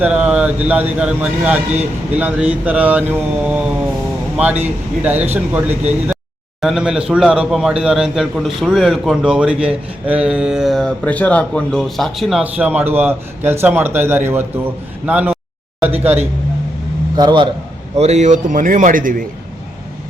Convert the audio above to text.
ಥರ ಜಿಲ್ಲಾಧಿಕಾರಿ ಮನವಿ ಹಾಕಿ, ಇಲ್ಲಾಂದರೆ ಈ ಥರ ನೀವು ಮಾಡಿ ಈ ಡೈರೆಕ್ಷನ್ ಕೊಡಲಿಕ್ಕೆ, ಇದು ನನ್ನ ಮೇಲೆ ಸುಳ್ಳು ಆರೋಪ ಮಾಡಿದ್ದಾರೆ ಅಂತ ಹೇಳ್ಕೊಂಡು, ಸುಳ್ಳು ಹೇಳ್ಕೊಂಡು, ಅವರಿಗೆ ಪ್ರೆಷರ್ ಹಾಕ್ಕೊಂಡು ಸಾಕ್ಷಿ ನಾಶ ಮಾಡುವ ಕೆಲಸ ಮಾಡ್ತಾ ಇದ್ದಾರೆ. ಇವತ್ತು ನಾನು ಅಧಿಕಾರಿ ಕಾರವಾರ ಅವರಿಗೆ ಇವತ್ತು ಮನವಿ ಮಾಡಿದ್ದೀವಿ.